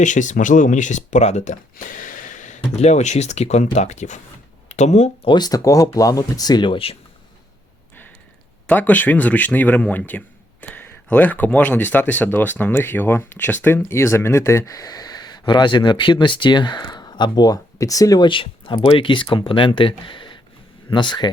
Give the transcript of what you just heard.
Щось, можливо, мені щось порадите для очистки контактів. Тому ось такого плану підсилювач. Також він зручний в ремонті. Легко можна дістатися до основних його частин і замінити в разі необхідності або підсилювач, або якісь компоненти на схемі.